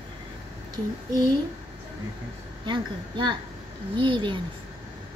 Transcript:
Keyin E. Yanki, ya Y deganingiz.